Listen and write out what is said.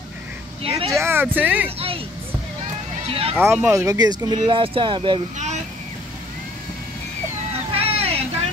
Good job, Tink. 8. Almost. Go get it. It's gonna be the last time, baby. No. Okay, I'm going.